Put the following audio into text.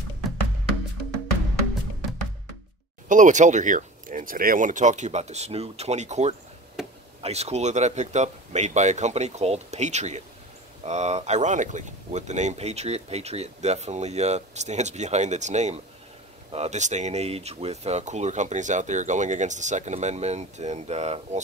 Hello, it's Helder here, and today I want to talk to you about this new 20-quart ice cooler that I picked up, made by a company called Patriot. Ironically, with the name Patriot, Patriot definitely stands behind its name. This day and age, with cooler companies out there going against the Second Amendment and all